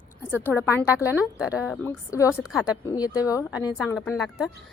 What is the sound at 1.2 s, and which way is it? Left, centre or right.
Speech, centre.